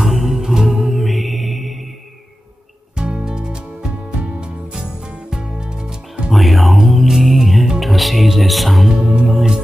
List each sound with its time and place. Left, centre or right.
0.0 s music: centre
3.0 s music: centre
5.3 s music: centre
6.3 s music: centre
8.9 s music: centre
9.3 s music: centre